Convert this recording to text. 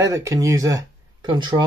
That can use a controller.